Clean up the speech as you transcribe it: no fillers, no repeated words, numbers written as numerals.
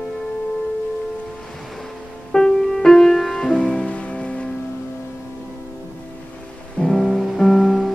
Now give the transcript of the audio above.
(no speech)